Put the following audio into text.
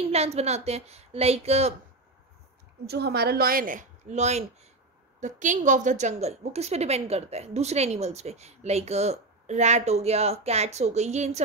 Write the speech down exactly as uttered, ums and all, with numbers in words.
Plans बनाते हैं। Like like, जो हमारा लॉयन है, lion the king of the jungle, वो किस पे डिपेंड करता है? दूसरे एनिमल्स पे, लाइक रैट हो गया, कैट्स हो गई, ये इन सब।